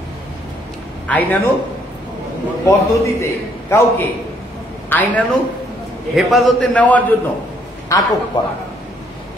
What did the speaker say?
আইনানুগ পদ্ধতিতে কাউকে আইনানুগ হেফাজতে নেওয়ার জন্য আটক করা।